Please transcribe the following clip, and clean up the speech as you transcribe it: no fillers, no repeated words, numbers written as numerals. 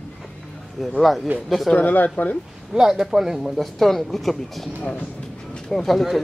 Yeah, light, yeah. So turn the light on him? Light upon him, man. Just turn it a little bit. Turn it a little.